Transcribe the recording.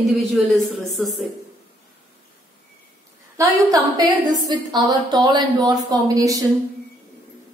Individual is recessive. Now you compare this with our tall and dwarf combination.